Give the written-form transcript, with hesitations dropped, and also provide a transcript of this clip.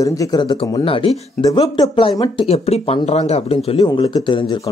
தெரிஞ்சுக்கிறதுக்கு முன்னாடி இந்த வெப் டெப்ளாய்மெண்ட் எப்படி பண்ணுறாங்க அப்படின்னு சொல்லி உங்களுக்கு தெரிஞ்சிருக்கணும்.